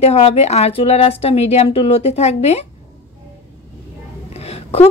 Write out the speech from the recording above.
হবে। আর চুলার আঁচটা মিডিয়াম টু লোতে থাকবে। খুব